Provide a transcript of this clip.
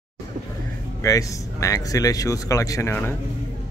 Guys, മാക്സിലെ shoes കളക്ഷനാണ്.